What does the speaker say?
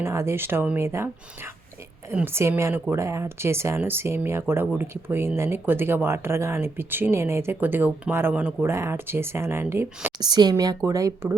అదే స్టవ్ మీద సేమియాను కూడా యాడ్ చేశాను. సేమియా కూడా ఉడికిపోయిందని కొద్దిగా వాటర్గా అనిపించి నేనైతే కొద్దిగా ఉప్మా రవ్వను కూడా యాడ్ చేశానండి. సేమియా కూడా ఇప్పుడు.